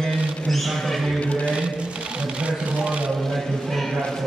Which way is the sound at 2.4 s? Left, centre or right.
Right.